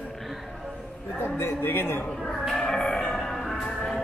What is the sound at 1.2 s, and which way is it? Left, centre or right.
Speech, left.